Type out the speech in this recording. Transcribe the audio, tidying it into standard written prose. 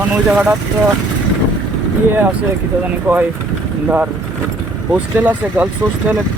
কারণ ওই জায়গাটা ইয়ে আছে, কি জানি কয়, ধর হোস্টেল আছে, গার্লস হোস্টেল।